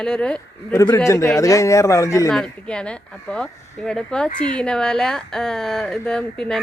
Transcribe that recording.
ഒരു ബ്രിഡ്ജ് ഉണ്ട്, അത് കഴിഞ്ഞ എറണാകുളം ജില്ലയിലേക്കാണ്. അപ്പോൾ ഇവിടെ ഇപ്പോൾ ചീനവല ഇത് പിന്നെ.